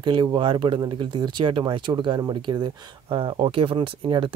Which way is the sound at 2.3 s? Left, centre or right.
Right.